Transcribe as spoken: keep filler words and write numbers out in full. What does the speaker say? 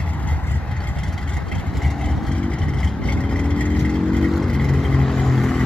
(no speech)